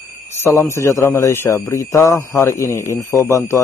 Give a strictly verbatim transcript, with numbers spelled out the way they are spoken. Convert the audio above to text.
Salam sejahtera Malaysia. Berita hari ini, info bantuan.